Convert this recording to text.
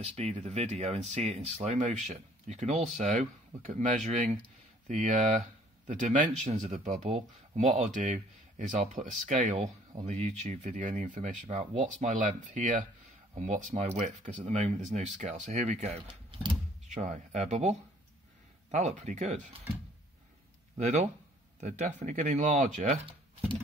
The speed of the video and see it in slow motion. You can also look at measuring the dimensions of the bubble, and what I'll do is I'll put a scale on the YouTube video and the information about what's my length here and what's my width, because at the moment there's no scale. So here we go. Let's try air bubble. That looked pretty good. Little, they're definitely getting larger.